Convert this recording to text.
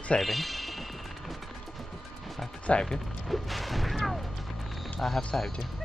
Saving. I can save you. I have saved you.